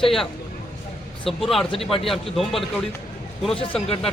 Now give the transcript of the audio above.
या संपूर्ण अडचणीपाठी आमची धोम बलकवडी पुनर्वसित संघटना.